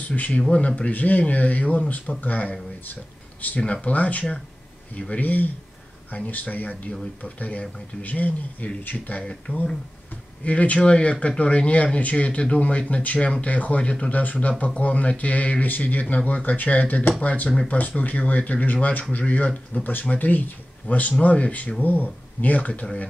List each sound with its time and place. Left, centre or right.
0.1 s speech: left